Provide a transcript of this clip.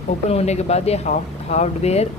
Open होने के बाद ये हार्डवेयर।